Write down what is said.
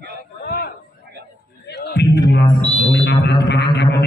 17-15 Pak.